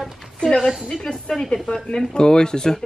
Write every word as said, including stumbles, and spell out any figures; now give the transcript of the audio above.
Tu leur as dit que le sol était pas même pas. Oh, oui, c'est ça.